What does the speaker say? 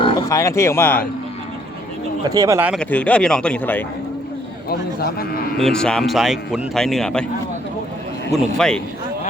เขาขายกันเที่ยวมา กระเทมาหลายมันกระถือเด้อพี่น้องตัวนี้เท่าไหร่ เอา13,000 13,000สายขุนไทยเนื้อไป บุญหนุ่มไฟ